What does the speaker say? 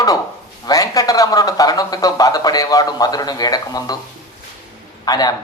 వెంకటరమణుడు తలనొప్పితో బాధపడేవాడు మధురను వేడకముందు అని.